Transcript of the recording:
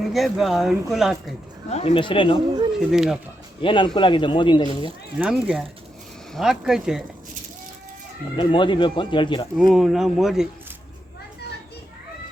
ನಮಗೆ ಅನುಕೂಲ ಆಗ್ತೈತೆ. ನಿಮ್ಮ ಹೆಸರೇನು? ಸಿದ್ಧಲಿಂಗಪ್ಪ. ಏನು ಅನುಕೂಲ ಆಗಿದೆ ಮೋದಿಯಿಂದ ನಿಮಗೆ? ನಮಗೆ ಆಗ್ತೈತೆ. ಅದ್ರಲ್ಲಿ ಮೋದಿ ಬೇಕು ಅಂತ ಹೇಳ್ತೀರಾ? ಹ್ಞೂ, ನಾವು ಮೋದಿ.